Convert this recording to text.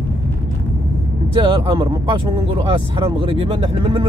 انتهى الأمر، ما بقاوش نقولوا الصحراء المغربية، مالنا حنا من.